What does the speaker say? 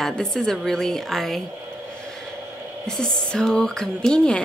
This is a really, this is so convenient.